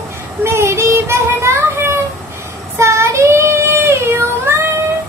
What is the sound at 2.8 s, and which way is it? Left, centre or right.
Child singing, right.